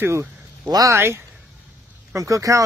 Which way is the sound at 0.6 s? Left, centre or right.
Right.